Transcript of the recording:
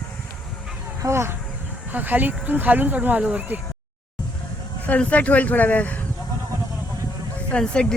हो का, हा खाली इथून खालून चढून आलो वरती. सनसेट होईल थोडा वेळ, सनसेट.